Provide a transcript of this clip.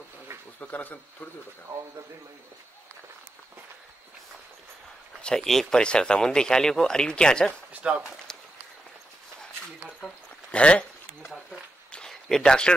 उसमें कनेक्शन थोड़ी दूर तक है। अच्छा, एक परिसर था मुन देखा को। अरे ये क्या है? स्टाफ। हैं ये डॉक्टर।